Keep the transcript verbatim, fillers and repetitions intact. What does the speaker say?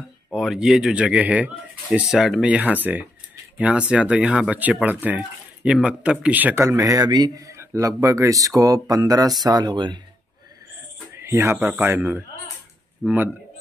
और ये जो जगह है इस साइड में, यहाँ से यहाँ से यहाँ तक यहाँ बच्चे पढ़ते हैं। ये मकतब की शक्ल में है। अभी लगभग इसको पंद्रह साल हो गए यहाँ पर कायम हुए। मद।